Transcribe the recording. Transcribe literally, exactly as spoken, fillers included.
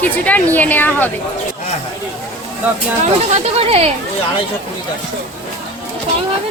কিছুটা নিয়ে নেওয়া হবে। টমেটো কত করে? ওই আড়াইশো কুড়ি টাকা। কম হবে।